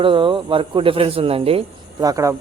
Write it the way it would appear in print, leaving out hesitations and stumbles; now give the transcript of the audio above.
Work difference ఉందండి. ఇప్పుడు అక్కడ.